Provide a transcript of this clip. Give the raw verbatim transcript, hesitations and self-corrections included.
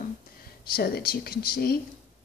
So that you can see.